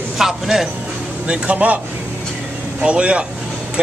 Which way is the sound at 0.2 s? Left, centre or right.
Centre.